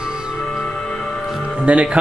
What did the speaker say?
And then it